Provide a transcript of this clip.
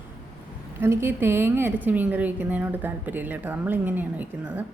എനിക്ക് തേങ്ങ അരച്ച് മീൻകറി വയ്ക്കുന്നതിനോട് താല്പര്യമില്ല കേട്ടോ. നമ്മളിങ്ങനെയാണ് വയ്ക്കുന്നത്.